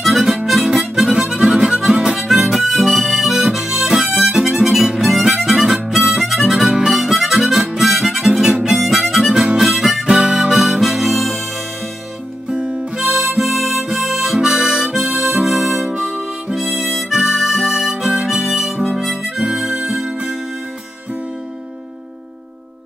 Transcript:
(no speech)